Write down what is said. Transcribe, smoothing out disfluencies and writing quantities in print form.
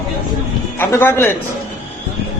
আপনি কয় প্লেট?